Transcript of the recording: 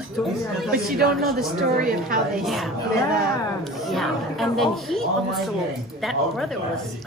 But you don't know the story of how they split up. Yeah. And then he also, that brother was